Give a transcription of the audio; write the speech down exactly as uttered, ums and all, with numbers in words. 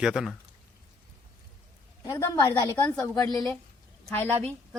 घेतो ना. एकदम भारी झाले कणस उघडलेले खायला बी.